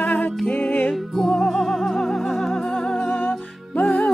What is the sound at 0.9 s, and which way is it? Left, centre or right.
Music, centre.